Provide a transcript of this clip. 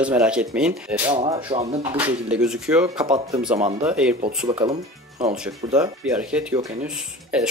Merak etmeyin. Ama şu anda bu şekilde gözüküyor. Kapattığım zaman da AirPods'u bakalım ne olacak burada. Bir hareket yok henüz. Evet.